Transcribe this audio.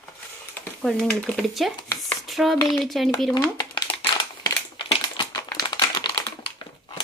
குழந்தைங்களுக்கு பிடிச்ச ஸ்ட்ராபெரி வச்சு அனுப்பிடுவோம்.